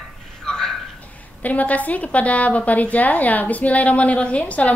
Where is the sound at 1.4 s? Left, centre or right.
Left.